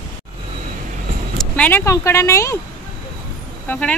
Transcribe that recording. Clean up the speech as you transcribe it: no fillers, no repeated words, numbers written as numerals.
ମାଇନା, କଙ୍କଡ଼ା ନାହିଁ, କଙ୍କଡ଼ା।